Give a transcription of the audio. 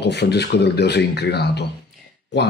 Con Francesco Del Deo sei incrinato.